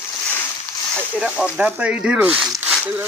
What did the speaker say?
ଏଇଟା ଅଧା ତ ଏଇଠି ରହୁଛି।